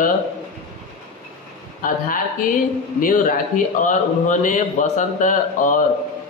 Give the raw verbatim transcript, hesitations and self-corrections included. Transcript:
आधार की नींव रखी और उन्होंने बसंत और।